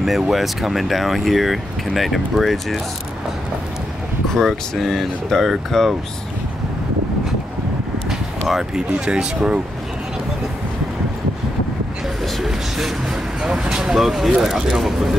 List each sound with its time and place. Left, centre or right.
0.0 s speech: centre
4.3 s speech: centre
8.1 s a sound: centre
8.9 s speech: centre
12.4 s speech: centre